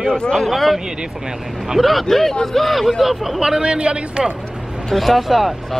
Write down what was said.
I'm from here, they from Atlanta. What up, dude? What's good? What's good? From? Where the land y'all niggas from? From the South Side.